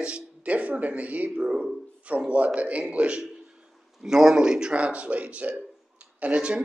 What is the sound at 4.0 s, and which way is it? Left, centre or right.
Speech, centre.